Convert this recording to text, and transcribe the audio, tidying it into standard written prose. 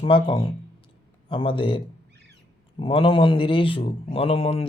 অস্মাকং আমাদের, মনোমন্দিরেষু।